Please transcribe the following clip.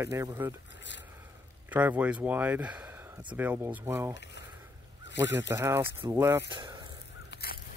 Neighborhood. Driveway's wide. That's available as well. Looking at the house to the left.